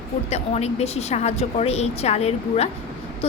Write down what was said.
করতে অনেক বেশি সাহায্য করে এই চালের গুঁড়া। তো।